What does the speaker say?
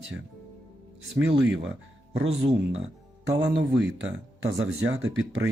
Смілива, розумна, талановита та завзята підприємиця.